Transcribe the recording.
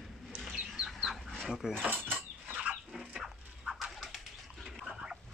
Ok.